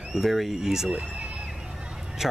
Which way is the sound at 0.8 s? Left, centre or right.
Right.